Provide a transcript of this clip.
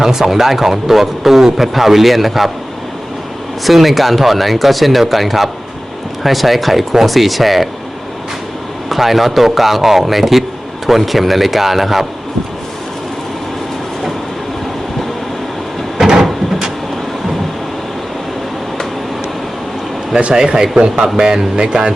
ทั้งสองด้านของตัวตู้เพชรพาวิเลียนนะครับ ซึ่งในการถอดนั้นก็เช่นเดียวกันครับ ให้ใช้ไขควงสี่แฉก คลายน็อตตัวกลางออกในทิศทวนเข็มนาฬิกานะครับ และใช้ไขควงปากแบนในการ